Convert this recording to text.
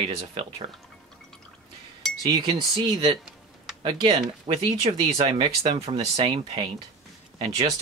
As a filter. So you can see that, again, with each of these I mix them from the same paint and just